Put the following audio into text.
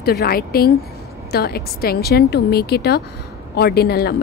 The writing the extension to make it a ordinal number.